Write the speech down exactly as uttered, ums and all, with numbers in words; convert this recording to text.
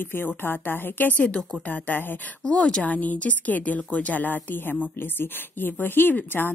उठाता है, कैसे दुख उठाता है। वो जाने जिसके दिल को जलाती है मुफलिसी, ये वही जान।